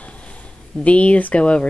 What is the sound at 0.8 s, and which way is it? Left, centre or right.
Speech, left.